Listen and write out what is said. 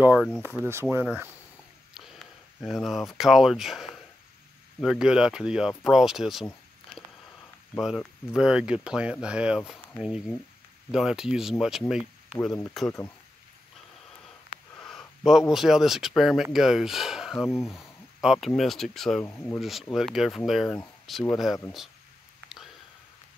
Garden for this winter. And collards, they're good after the frost hits them, but a very good plant to have, and you don't have to use as much meat with them to cook them. But we'll see how this experiment goes. I'm optimistic, so we'll just let it go from there and see what happens.